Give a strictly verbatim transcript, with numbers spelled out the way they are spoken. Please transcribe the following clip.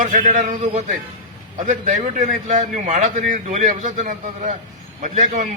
ವರ್ಷ ಅಡ್ಡಾಡ್ಯಾರ ಅನ್ನೋದು ಗೊತ್ತೈತಿ. ಅದಕ್ಕೆ ದಯವಿಟ್ಟು ಏನೈತಿಲ್ಲ, ನೀವು ಮಾಡತ್ತೀನಿ ಡೋಲಿ ಹಬ್ಸತ್ತನ ಅಂತಂದ್ರ ಮೊದ್ಲೇಕ ಒಂದು.